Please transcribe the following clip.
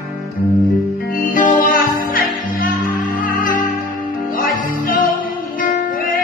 Mùa xanh lá gọi sâu.